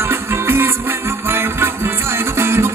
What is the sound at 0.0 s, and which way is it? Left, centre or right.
Music, right.